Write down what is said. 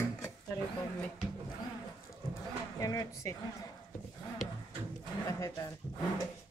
Väripommi. Ja nyt sitten lähdetään.